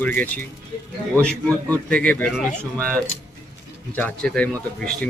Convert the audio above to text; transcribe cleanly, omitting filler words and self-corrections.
গেছি। বোসপুকুর থেকে বেরোনোর সময় যাচ্ছে তাই মতো বৃষ্টি।